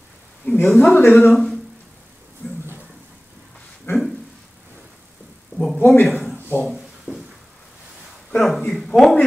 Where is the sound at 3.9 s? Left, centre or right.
Left.